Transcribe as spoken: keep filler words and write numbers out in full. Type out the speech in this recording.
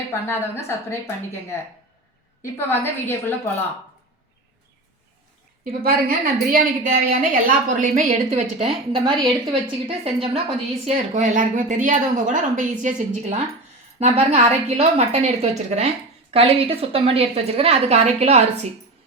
பண்ணாதவங்க சப்ஸ்கிரைப் பண்ணிக்கோங்க. இப்போ வாங்க வீடியோக்குள்ளே போகலாம். இப்போ பாருங்கள், நான் பிரியாணிக்கு தேவையான எல்லா பொருளையுமே எடுத்து வச்சுட்டேன். இந்த மாதிரி எடுத்து வச்சுக்கிட்டு செஞ்சோம்னா கொஞ்சம் ஈஸியாக இருக்கும். எல்லாருக்குமே தெரியாதவங்க கூட ரொம்ப ஈஸியாக செஞ்சுக்கலாம். நான் பாருங்கள், அரை கிலோ மட்டன் எடுத்து வச்சுருக்கிறேன். கழுவிட்டு சுத்தம் பண்ணி எடுத்து வச்சுருக்கிறேன். அதுக்கு அரை கிலோ அரிசி.